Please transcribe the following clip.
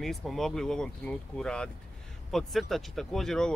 Nismo mogli u ovom trenutku uraditi. Podcrtat ću također ovo.